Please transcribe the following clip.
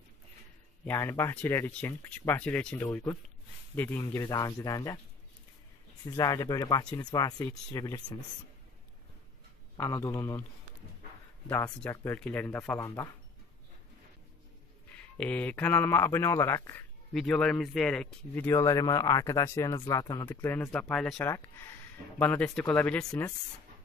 Yani bahçeler için, küçük bahçeler için de uygun. Dediğim gibi daha önceden de. Sizler de böyle bahçeniz varsa yetiştirebilirsiniz. Anadolu'nun daha sıcak bölgelerinde falan da. Kanalıma abone olarak, videolarımı izleyerek, videolarımı arkadaşlarınızla, tanıdıklarınızla paylaşarak bana destek olabilirsiniz.